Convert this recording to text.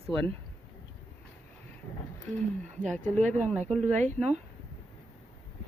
สวน อยากจะเลื้อยไปทางไหนก็เลื้อยเนาะ